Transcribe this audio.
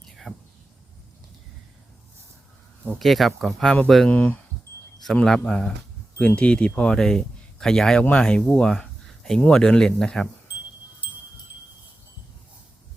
ครับ โอเคครับก็พามาเบิง สำหรับ พื้นที่ที่พ่อได้ขยายออกมาให้วัวให้งัวเดินเล่นนะครับ